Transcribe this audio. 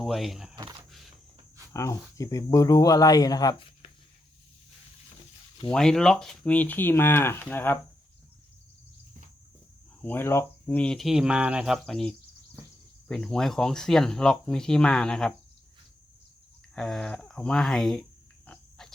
วยนะครับ เอาที่ไปดูอะไรนะครับ หวยล็อกมีที่มานะครับ หวยล็อกมีที่มานะครับ อันนี้ เป็นหวยของเซียนล็อกมีที่มานะครับ เอามาให้